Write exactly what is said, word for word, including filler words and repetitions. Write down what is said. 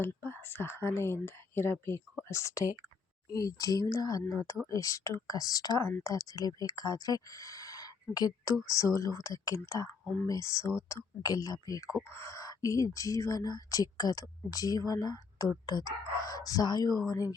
ಸ್ವಲ್ಪ ಸಹನೆಯಿಂದ ಇರಬೇಕು ಅಷ್ಟೇ. ಈ ಜೀವನ ಅನ್ನೋದು ಎಷ್ಟು ಕಷ್ಟ ಅಂತ ತಿಳಿಬೇಕಾದ್ರೆ ಗೆದ್ದು ಸೋಲುವುದಕ್ಕಿಂತ ಒಮ್ಮೆ ಸೋತು ಗೆಲ್ಲಬೇಕು. ಈ ಜೀವನ ಚಿಕ್ಕದು, ಜೀವನ ದೊಡ್ಡದು. ಸಾಯುವವನಿಗೆ.